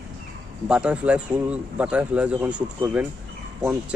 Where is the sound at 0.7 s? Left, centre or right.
Centre.